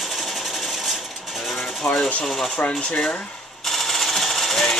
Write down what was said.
I'm gonna party with some of my friends here. They